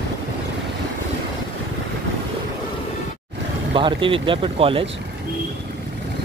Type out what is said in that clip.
Bharati Vidyapeeth college.